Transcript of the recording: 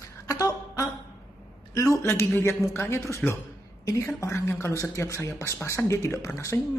Atau lu lagi ngelihat mukanya terus, loh, ini kan orang yang kalau setiap saya pas-pasan dia tidak pernah senyum.